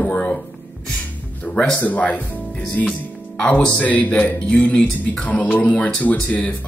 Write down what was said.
World, the rest of life is easy. I would say that you need to become a little more intuitive.